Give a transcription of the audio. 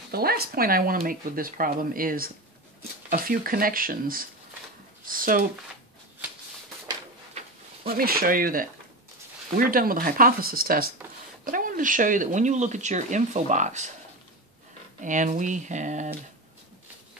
The last point I want to make with this problem is a few connections. So let me show you that we're done with the hypothesis test, but I wanted to show you that when you look at your info box, and we had